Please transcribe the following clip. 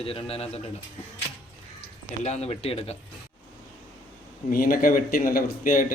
വെച്ചിട്ടുണ്ട്, അതിനകത്തോട്ട് ഇടാം. എല്ലാം ഒന്ന് വെട്ടിയെടുക്കാം. മീനൊക്കെ വെട്ടി നല്ല വൃത്തിയായിട്ട്.